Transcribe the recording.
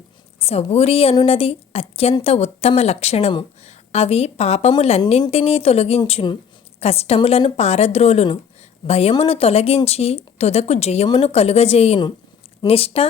సబూరి అనునది అత్యంత ఉత్తమ లక్షణము. అవి పాపములన్నింటినీ తొలగించును, కష్టములను పారద్రోలును, భయమును తొలగించి తుదకు జయమును కలుగజేయును. నిష్ఠ.